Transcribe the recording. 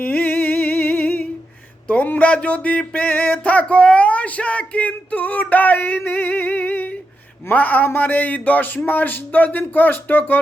তোমরা যদি পেয়ে থাকো সে কিন্তু ডাইনি। মা আমার এই 10 মাস 10 দিন কষ্ট।